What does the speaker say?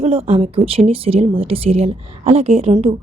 తెలుగులో ఆమెకు చిన్ని సీరియల్ మొదటి సీరియల్. అలాగే రెండు.